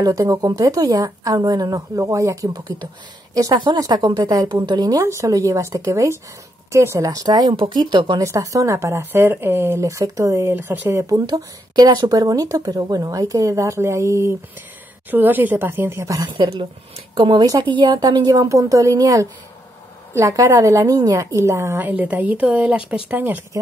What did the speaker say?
Lo tengo completo ya. Ah, bueno, no, luego hay aquí un poquito. Esta zona está completa del punto lineal, solo lleva este que veis, que se las trae un poquito con esta zona para hacer el efecto del jersey de punto. Queda súper bonito, pero bueno, hay que darle ahí su dosis de paciencia para hacerlo. Como veis, aquí ya también lleva un punto lineal la cara de la niña y el detallito de las pestañas que queda.